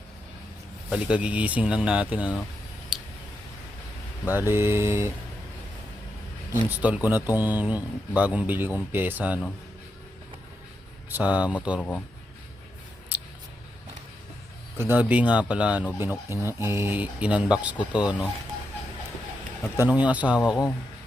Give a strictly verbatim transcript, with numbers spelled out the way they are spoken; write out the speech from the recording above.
Bali kagigising lang natin, ano. Bali install ko na tong bagong bili kong pyesa, no, sa motor ko. Kagabi nga pala, no, binuk in, i- in-unbox ko to, no. Nagtanong yung asawa ko.